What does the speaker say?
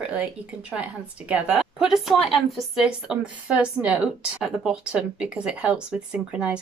You can try it hands together. Put a slight emphasis on the first note at the bottom because it helps with synchronization.